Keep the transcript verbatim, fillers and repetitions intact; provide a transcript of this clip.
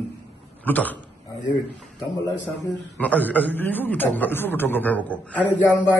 Lu tax? Ah, yow it tàmbalaay sa affaire. Non, Aziz, Aziz, il faut ñu toog nga il faut nga toog nga may ma ko. Are Jaal Mbaay.